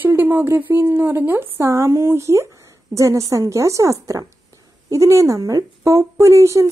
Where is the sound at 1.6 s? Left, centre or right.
Right.